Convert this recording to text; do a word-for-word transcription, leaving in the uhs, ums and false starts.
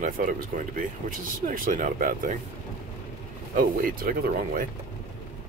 I thought it was going to be, which is actually not a bad thing. Oh, wait, did I go the wrong way?